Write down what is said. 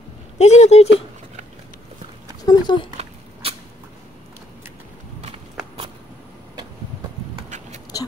류진아, 류진. 잠깐만, 잠깐만. 자.